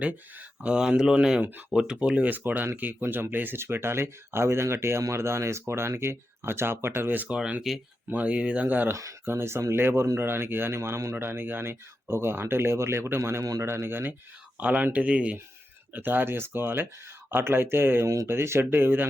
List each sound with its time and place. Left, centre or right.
0.0 s speech: centre
7.3 s speech: centre
8.1 s speech: centre
8.9 s speech: right
9.2 s speech: right; by 15.4 s centre
15.9 s speech: right